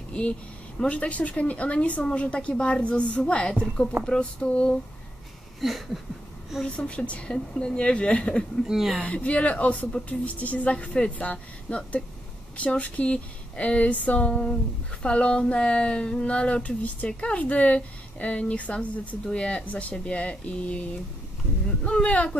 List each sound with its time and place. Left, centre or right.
0.1 s speech: left
5.6 s a sound: centre
6.6 s speech: centre
8.6 s a woman's voice: centre
9.0 s speech: left
21.8 s speech: left